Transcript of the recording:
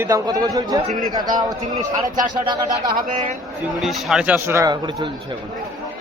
দাম কত করে চলছে? চিংড়ি কাকা, ও চিংড়ি 450 টাকা হবে। চিংড়ি 450 টাকা করে চলছে এখন।